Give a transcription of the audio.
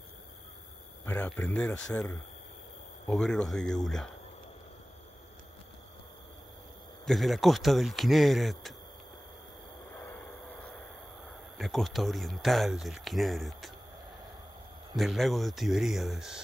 Para aprender a ser obreros de Geula. Desde la costa del Kineret, la costa oriental del Kineret, del lago de Tiberíades.